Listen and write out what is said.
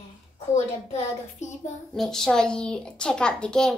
Called a Burger Fever. Make sure you check out the game.